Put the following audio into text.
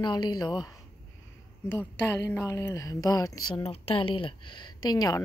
Nó li lỗ bao ta li nó li là bao snow ta li là tên nhỏ.